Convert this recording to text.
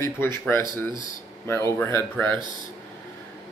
Push presses, my overhead press.